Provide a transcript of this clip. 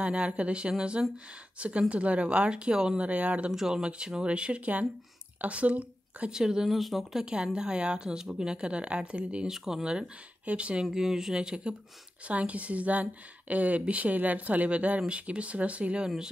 Tane arkadaşınızın sıkıntıları var ki onlara yardımcı olmak için uğraşırken asıl kaçırdığınız nokta kendi hayatınız. Bugüne kadar ertelediğiniz konuların hepsinin gün yüzüne çıkıp sanki sizden bir şeyler talep edermiş gibi sırasıyla önünüze.